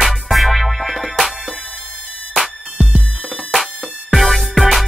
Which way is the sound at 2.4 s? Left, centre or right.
Centre.